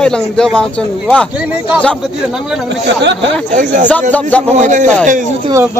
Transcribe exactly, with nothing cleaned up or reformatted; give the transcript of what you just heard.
Lang de wang chun wa zap zap zap zap hong tai.